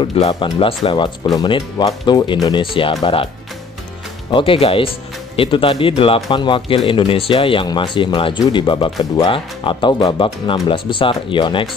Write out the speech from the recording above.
18 lewat 10 menit waktu Indonesia Barat. Oke guys, itu tadi 8 wakil Indonesia yang masih melaju di babak kedua atau babak 16 besar Yonex